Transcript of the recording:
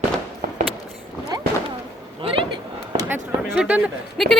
ഷിട്ടു, നിക്ക്.